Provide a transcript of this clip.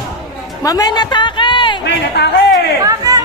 Mamay, atake! May atake! Atake!